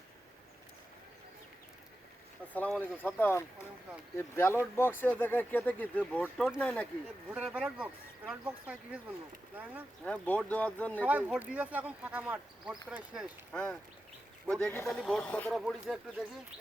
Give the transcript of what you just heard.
আসসালামু আলাইকুম সাদ্দাম। এই ব্যালট বক্সে দেখা কেতে কি ভোট টোট নাই নাকি? ভোটের ব্যালট বক্স হয় কিসের জন্য জানেন না? হ্যাঁ, ভোট দেওয়ার জন্য। সবাই ভোট দিয়ে যাচ্ছে, এখন ফাঁকা মাঠ, ভোট প্রায় শেষ। হ্যাঁ, ওই দেখি তাহলে ভোট কতটা পড়েছে একটু দেখি।